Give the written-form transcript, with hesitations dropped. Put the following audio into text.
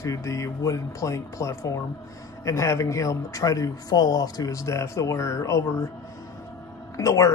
To the wooden plank platform and having him try to fall off to his death, to where